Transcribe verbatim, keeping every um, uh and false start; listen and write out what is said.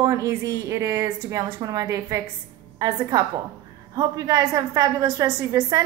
And easy it is to be on the twenty-one day fix as a couple. Hope you guys have a fabulous rest of your Sunday.